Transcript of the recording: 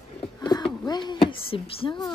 Ah ouais, c'est bien.